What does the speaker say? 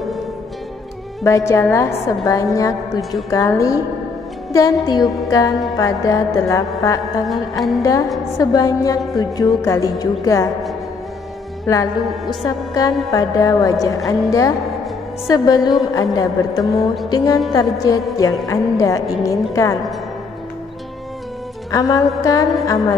Bacalah sebanyak 7 kali dan tiupkan pada telapak tangan Anda sebanyak 7 kali juga. Lalu usapkan pada wajah Anda sebelum Anda bertemu dengan target yang Anda inginkan. Amalkan.